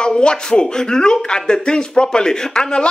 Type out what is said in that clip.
Watchful. Look at the things properly. Analyze.